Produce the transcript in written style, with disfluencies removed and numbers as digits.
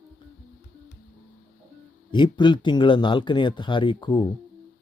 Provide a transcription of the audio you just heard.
April ತಿಂಗಳ 4ನೇ ತಾರೀಕು.